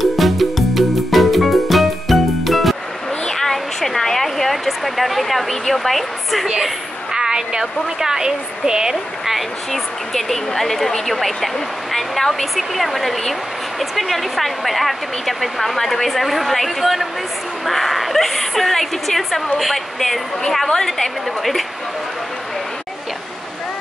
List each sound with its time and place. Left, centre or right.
0.0 s music: centre
3.3 s a sound: centre
6.6 s speech: centre
9.7 s a woman's voice: centre